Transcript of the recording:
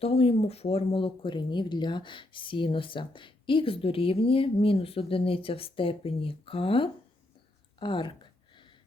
Використовуємо формулу коренів для синуса. Х дорівнює мінус одиниця в степені k арк.